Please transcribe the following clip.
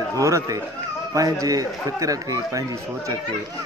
زور تي پنهنجي فڪر کي، پنهنجي سوچ کي.